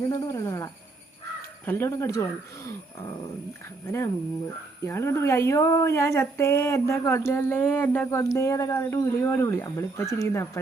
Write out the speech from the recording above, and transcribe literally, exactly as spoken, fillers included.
പറയണ ആളാ. നല്ലോണം കടിച്ചു കളഞ്ഞു. അങ്ങനെ ഇയാൾ കൊണ്ട് പോയി, അയ്യോ ഞാൻ ചത്തേ, എന്നെ കൊല്ലല്ലേ, എന്നെ കൊന്നേ എന്നൊക്കെ പറഞ്ഞിട്ട് വിളിയോട് വിളി. നമ്മളിപ്പോൾ ചിരിക്കുന്ന.